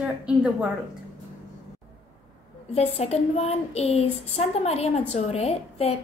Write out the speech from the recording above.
In the world. The second one is Santa Maria Maggiore, the